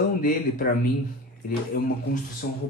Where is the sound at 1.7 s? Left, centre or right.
Left.